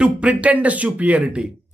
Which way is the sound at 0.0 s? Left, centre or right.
Right.